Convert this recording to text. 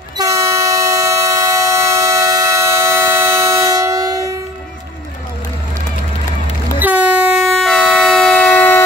(no speech)